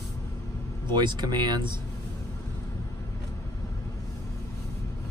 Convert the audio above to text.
Voice commands.